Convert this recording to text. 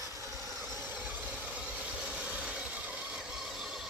(no speech)